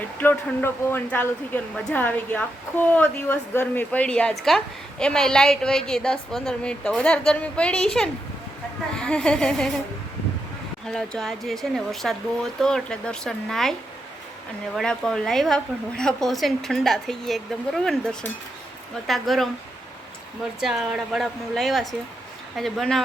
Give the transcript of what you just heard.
એટલો ઠંડો પવન ચાલુ થઈ ગયો ને મજા આવી ગઈ. આખો દિવસ ગરમી પડી આજ કા, એમાંય લાઇટ વહી ગઈ 10-15 મિનિટ, તો વધારે ગરમી પડી છે ને. હાલો, જો આજે છે ને વરસાદ બહુ હતો એટલે દર્શન નાય અને વડાપાવ લાવ્યા, પણ વડાપાવ છે ને ઠંડા થઈ ગયા એકદમ, બરોબર ને દર્શન? હતા ગરમ મરચાંવાળા વડાપાવ લાવ્યા છે આજે બનાવ.